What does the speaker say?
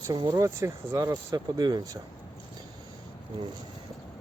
В цьому році зараз все подивимося.